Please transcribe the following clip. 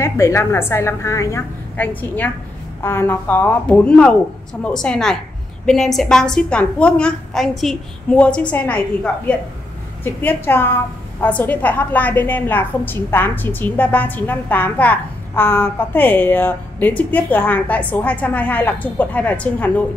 1m75 là size 52 nhá các anh chị nhá. Nó có 4 màu cho mẫu xe này. Bên em sẽ bao ship toàn quốc nhá. Các anh chị mua chiếc xe này thì gọi điện trực tiếp cho số điện thoại hotline bên em là 098 9933 958 và có thể đến trực tiếp cửa hàng tại số 222 Lạc Trung, quận Hai Bà Trưng, Hà Nội.